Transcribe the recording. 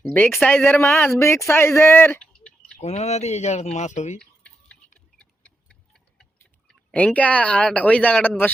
Big সাইজের মাছ, big সাইজের। কোন নদী এই জায়গাটাত মাছ হবি? এনকা আর ওই জায়গাটাত বস।